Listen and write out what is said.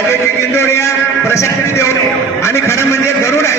अजयजी गिंदोडिया, प्रशांत देवणे आणि खरं म्हणजे गरुड.